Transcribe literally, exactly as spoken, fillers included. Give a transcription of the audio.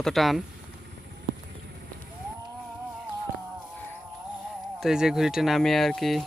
টান। তো এই যে ঘুড়িটা নামিয়ে আর কি।